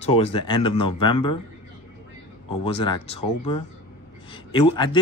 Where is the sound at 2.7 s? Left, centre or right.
Centre.